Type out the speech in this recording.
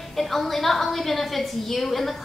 It not only benefits you in the